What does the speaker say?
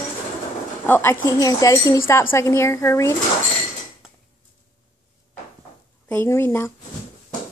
Oh, I can't hear. Daddy, can you stop so I can hear her read? Okay, you can read now.